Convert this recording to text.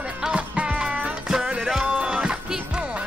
Turn it on. Keep on.